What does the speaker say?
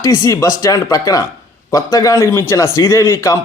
RTC bus stand ప్రక్కన కొత్తగా నిర్మించిన శ్రీదేవి.